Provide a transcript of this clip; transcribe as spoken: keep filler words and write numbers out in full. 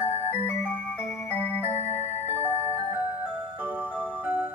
(no speech)